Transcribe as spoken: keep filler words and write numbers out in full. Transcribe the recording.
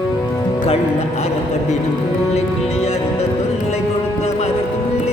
கள்ள அறக்கட்டிலும் கிள்ளி கிள்ளி அருந்த தொல்லை கொடுத்த மலர் துள்ளி.